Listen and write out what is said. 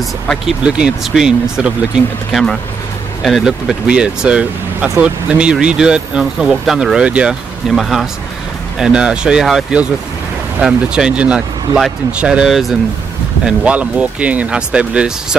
I keep looking at the screen instead of looking at the camera, and it looked a bit weird. So I thought, let me redo it, and I'm just gonna walk down the road here near my house and show you how it deals with the change in like light and shadows and while I'm walking and how stable it is. So.